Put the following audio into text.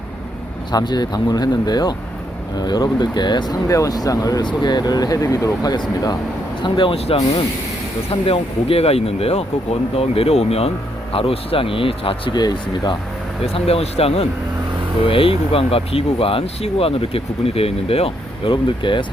잠시 방문을 했는데요. 여러분들께 상대원 시장을 소개를 해드리도록 하겠습니다. 상대원 시장은 그 상대원 고개가 있는데요. 그 언덕 내려오면 바로 시장이 좌측에 있습니다. 상대원 시장은 그 A 구간과 B 구간, C 구간으로 이렇게 구분이 되어 있는데요. 여러분들께